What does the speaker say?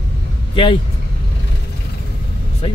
¿Qué hay? Pues ahí.